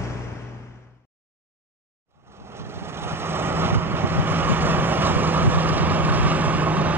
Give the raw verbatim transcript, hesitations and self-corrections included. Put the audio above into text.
(no speech)